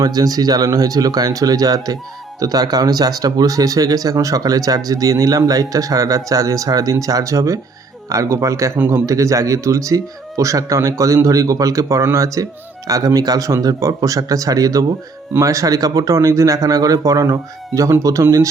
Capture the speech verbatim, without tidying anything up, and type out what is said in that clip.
Emergency জ্বালানো হয়েছিল current চলে যাওয়াতে, তো তার কারণে চার্জটা পুরো শেষ হয়ে গেছে। এখন সকালে চার্জে দিয়ে নিলাম লাইটটা, সারা রাত চার্জে, সারাদিন চার্জ হবে। আর গোপালকে এখন ঘুম থেকে জাগিয়ে তুলছি। পোশাকটা অনেক কদিন ধরেই গোপালকে পরানো আছে, আগামীকাল সন্ধ্যের পর পোশাকটা ছাড়িয়ে দেবো। মায়ের শাড়ি কাপড়টা অনেক দিন একানা করে পরানো, যখন প্রথম দিন।